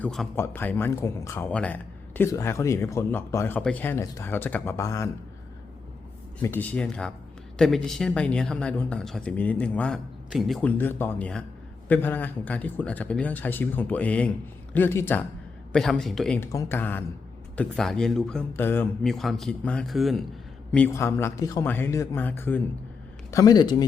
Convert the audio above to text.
คือความปลอดภัยมั่นคงของเขาอะแหละ ที่สุดท้ายเขาหนีไม่พ้นหรอกต่อให้เขาไปแค่ไหนสุดท้ายเขาจะกลับมาบ้าน Magician ครับ แต่ Magician ใบนี้ทำนายดวงต่างชอยสิมีนิดนึงว่าสิ่งที่คุณเลือกตอนนี้เป็นพลังงานของการที่คุณอาจจะไปเลือกใช้ชีวิตของตัวเอง เลือกที่จะไปทำสิ่งตัวเองต้องการ ศึกษาเรียนรู้เพิ่มเติม มีความคิดมากขึ้น มีความรักที่เข้ามาให้เลือกมากขึ้น ถ้าไม่เดี๋ยวจะมี